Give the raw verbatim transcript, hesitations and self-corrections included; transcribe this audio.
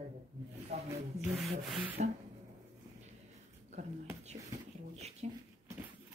Здесь закрыто. Карманчик, ручки.